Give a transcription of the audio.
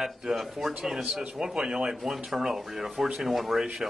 Had 14 assists. At one point, you only had one turnover. You had a 14-1 ratio.